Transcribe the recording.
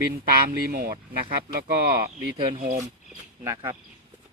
บินตามรีโมทนะครับ แล้วก็ Return Home นะครับ